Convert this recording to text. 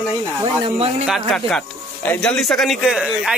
काट काट काट जल्दी से कनिक।